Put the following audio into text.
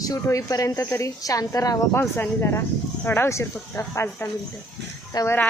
Shoot होईपर्यंत तरी शांत राहावं पावसाने जरा थोडा उशीर, फक्त 5-10 मिनटं. त्यावर.